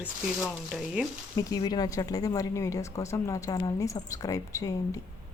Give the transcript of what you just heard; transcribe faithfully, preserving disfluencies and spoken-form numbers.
క్రిస్పీగా ఉంటాయి. మీకు ఈ వీడియో నచ్చినట్లయితే మరిన్ని వీడియోస్ కోసం నా ఛానల్ని సబ్స్క్రైబ్ చేయండి.